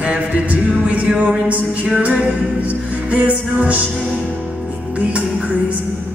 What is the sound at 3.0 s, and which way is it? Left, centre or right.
Music, right.